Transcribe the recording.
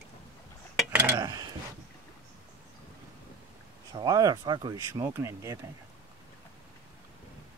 So why the fuck are we smoking and dipping?